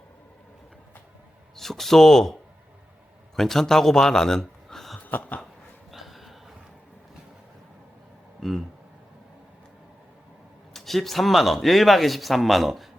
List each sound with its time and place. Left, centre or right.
1.5 s speech: centre
3.3 s speech: centre
4.9 s a sound: left
5.9 s a sound: centre
8.4 s speech: centre
10.8 s speech: centre